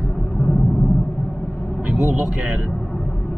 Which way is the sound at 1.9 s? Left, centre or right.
Centre.